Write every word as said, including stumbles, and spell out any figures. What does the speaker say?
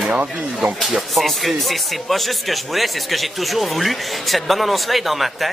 Envie. Donc tu as pensé. C'est ce que- c'est- c'est pas juste ce que je voulais, c'est ce que j'ai toujours voulu. Cette bande-annonce-là est dans ma tête.